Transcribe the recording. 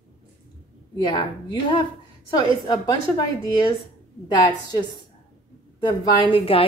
Yeah, you have, so it's a bunch of ideas that's just divinely guided.